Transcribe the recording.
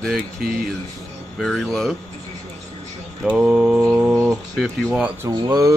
Dead key is very low. Oh, 50 watts on low.